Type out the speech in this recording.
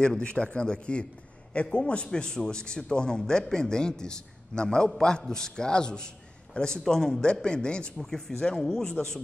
Destacando aqui, é como as pessoas que se tornam dependentes, na maior parte dos casos, elas se tornam dependentes porque fizeram uso da